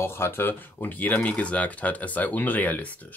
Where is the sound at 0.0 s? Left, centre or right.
Left.